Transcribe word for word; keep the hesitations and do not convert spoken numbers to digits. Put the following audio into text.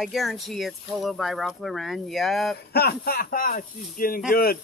I guarantee it's Polo by Ralph Lauren. Yep. She's getting good.